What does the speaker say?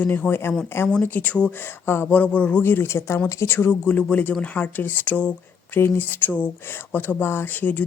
হয় এমনও কিছু বড় বড় রোগী রয়েছে। তার মধ্যে কিছু রোগগুলো বলি, যেমন হার্টের stroke, brain stroke, অথবা সে যদি।